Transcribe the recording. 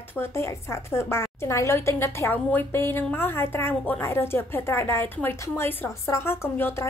ធ្វើទេអាចសាកធ្វើបាន។ ចំណាយលុយទិញដិតត្រាវ1 2ហ្នឹងមក ហើយត្រាវបងប្អូនអាចរើសជាប្រភេទត្រាវដែលថ្មីថ្មីស្រស់ស្រស់ កុំយកត្រាវ។